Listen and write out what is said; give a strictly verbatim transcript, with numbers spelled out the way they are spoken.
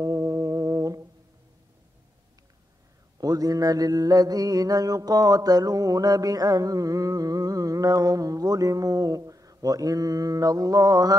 أذن للذين يقاتلون بأنهم ظلموا وإن الله.